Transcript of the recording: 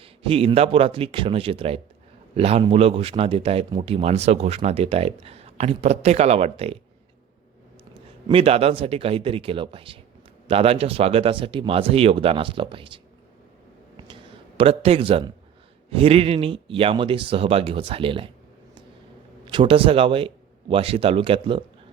ही इंदापुरातली क्षणचित्र आहेत. लहान मुलं घोषणा देत आहेत, मोठी माणसं घोषणा देत आहेत आणि प्रत्येकाला वाटतंय मी दादांसाठी काहीतरी केलं पाहिजे, दादांच्या स्वागतासाठी माझंही योगदान असलं पाहिजे. प्रत्येकजण हिरिरीनी यामध्ये सहभागी होत झालेला आहे. छोटंसं गाव आहे वाशी तालुक्यातलं.